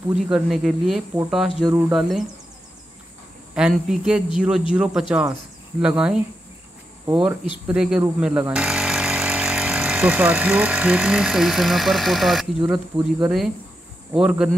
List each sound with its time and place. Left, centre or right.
0.1 s speech: centre
1.7 s speech: centre
2.0 s speech: centre
3.5 s speech: centre
14.1 s speech: centre